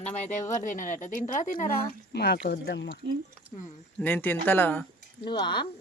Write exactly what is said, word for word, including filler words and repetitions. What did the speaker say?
అన్నం అయితే ఎవరు తినరట. తింటరా తినరా? మాకు వద్దమ్మా. నేను తింతలా. నువ్వా?